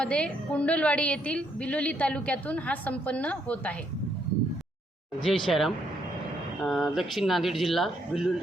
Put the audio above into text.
मध्ये कुंडलवाडी येथील बिलोली तालुक्यातून हा संपन्न होत आहे. जय श्रीराम. दक्षिण नांदेड जिल्हा बिलोली.